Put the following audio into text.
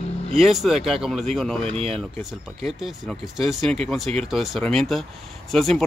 Y este de acá, como les digo, no venía en lo que es el paquete, sino que ustedes tienen que conseguir toda esta herramienta. Es importante.